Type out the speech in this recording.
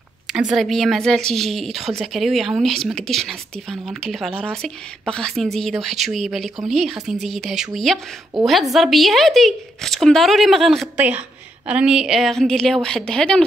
الزربيه مازال تيجي يدخل زكريا ويعاوني حيت ما قديش نهز ال divan وغنكلف على راسي. باقا خاصني نزيدها واحد شوية، يبان لكم هي خاصني نزيدها شوية. وهاد الزربيه هادي أختكم ضروري ما غنغطيها، راني غندير ليها واحد هذا.